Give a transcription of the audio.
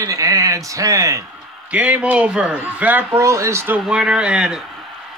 And 10. Game over. Vapral is the winner, and